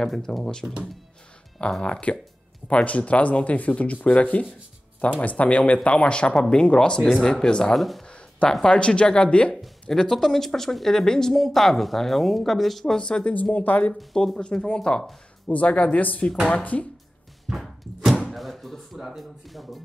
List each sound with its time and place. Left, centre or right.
0.0 s speech: centre
7.7 s speech: centre
8.1 s a sound: left
8.6 s speech: left
9.8 s speech: centre
13.0 s speech: left
13.3 s speech: left
14.1 s speech: centre
15.4 s speech: left
17.6 s a sound: centre
18.3 s speech: centre